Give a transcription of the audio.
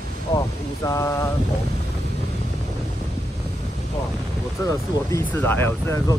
哦，乌沙头。哇，我这个是我第一次来哦，虽然说。